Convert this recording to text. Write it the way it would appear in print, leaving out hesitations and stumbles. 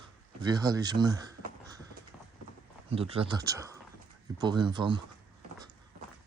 Wjechaliśmy do Gradacza i powiem wam,